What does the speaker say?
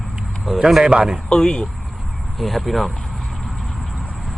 จังใดบาดนี่ เอ้ย นี่ครับพี่น้อง